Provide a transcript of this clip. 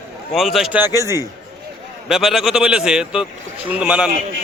50 টাকা কেজি। ব্যাপারটা কত বলেছে? তো খুব সুন্দর মানান।